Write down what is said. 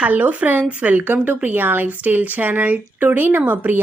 Hello friends, welcome to Priya lifestyle channel. Today நம்ம பிரியா